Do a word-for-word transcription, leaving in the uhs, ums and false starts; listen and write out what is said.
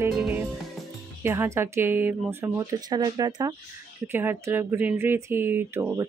गए। यहाँ जाके मौसम बहुत अच्छा लग रहा था क्योंकि हर तरफ ग्रीनरी थी, तो।